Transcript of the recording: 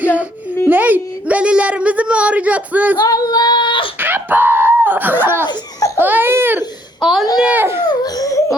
Ne? Velilerimizi mi arayacaksınız? Allah! Hayır. Anne.